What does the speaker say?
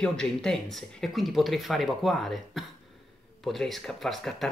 Piogge intense e quindi potrei far evacuare, potrei far scattare.